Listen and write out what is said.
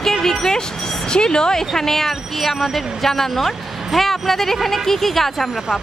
Request ছিল এখানে আর কি আমাদের জানানোর। হ্যাঁ, আপনাদের এখানে কি কি গাছ আমরা পাবো?